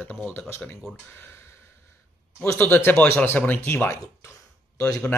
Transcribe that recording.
Multa, koska niin kun, musta tuntuu, että se voisi olla semmoinen kiva juttu. Toisin kuin.